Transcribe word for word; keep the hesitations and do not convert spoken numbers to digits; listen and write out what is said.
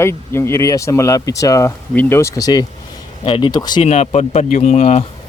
Yung areas na malapit sa windows kasi eh, dito kasi napadpad yung mga.